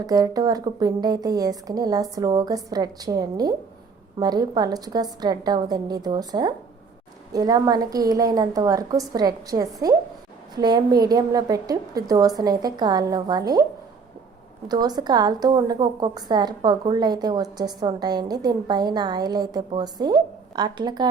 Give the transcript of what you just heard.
గరిటె వరకు పిండి అయితే వేసుకుని ఇలా స్లోగా స్ప్రెడ్ చేయండి. మరీ పలుచగా స్ప్రెడ్ అవ్వదండి దోశ. ఇలా మనకి వీలైనంత వరకు స్ప్రెడ్ చేసి ఫ్లేమ్ మీడియంలో పెట్టి ఇప్పుడు దోశనైతే కాలనివ్వాలి. దోశ కాలుతూ ఉండగా ఒక్కొక్కసారి పగుళ్ళు అయితే వచ్చేస్తుంటాయండి. దీనిపైన ఆయిల్ అయితే పోసి అట్ల.